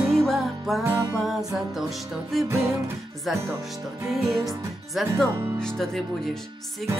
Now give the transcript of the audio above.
Спасибо, папа, за то, что ты был, за то, что ты есть, за то, что ты будешь всегда.